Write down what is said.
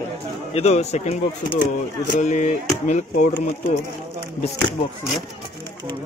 ಇದು second box ಇದು. ಇದರಲ್ಲಿ ಮಿಲ್ಕ್ ಪೌಡರ್ ಮತ್ತು ಬಿಸ್ಕೆಟ್ ಬಾಕ್ಸ್ ಇದೆ.